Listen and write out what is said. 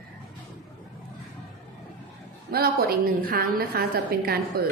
เมื่อเรากดอีกหนึ่งครั้งนะคะ จะเป็นการเปิด